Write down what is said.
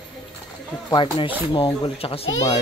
Partner si Mongol at saka si Bar.